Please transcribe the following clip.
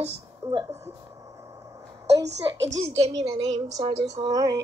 It just gave me the name, so I just, alright.